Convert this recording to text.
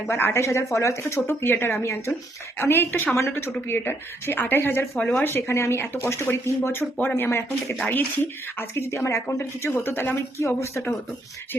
একবার 28,000 ফলোয়ার্স, একটা ছোটো ক্রিয়েটার, আমি একজন অনেকটা সামান্য একটা ছোটো ক্রিয়েটার, সেই 28,000 ফলোয়ার, সেখানে আমি এত কষ্ট করি 3 বছর পর আমি আমার অ্যাকাউন্টটাকে দাঁড়িয়েছি। আজকে যদি আমার অ্যাকাউন্টের কিছু হতো তাহলে আমার কী অবস্থাটা হতো।